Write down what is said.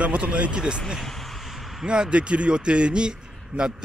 元の駅ですねができる予定になって。